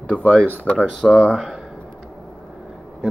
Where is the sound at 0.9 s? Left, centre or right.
Centre.